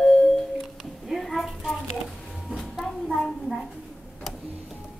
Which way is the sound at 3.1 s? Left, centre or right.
Centre.